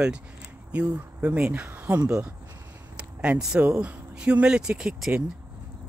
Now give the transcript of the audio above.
You remain humble. And so humility kicked in.